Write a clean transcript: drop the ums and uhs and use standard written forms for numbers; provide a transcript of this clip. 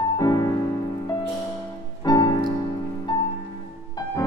(no speech)